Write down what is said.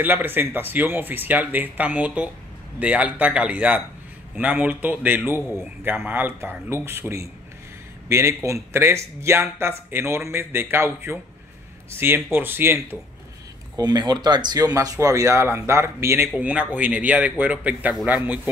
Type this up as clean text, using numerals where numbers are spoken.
Es la presentación oficial de esta moto de alta calidad, una moto de lujo, gama alta, luxury. Viene con tres llantas enormes de caucho, 100%, con mejor tracción, más suavidad al andar. Viene con una cojinería de cuero espectacular, muy